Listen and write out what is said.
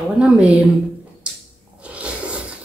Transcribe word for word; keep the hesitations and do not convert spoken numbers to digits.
Nó mềm.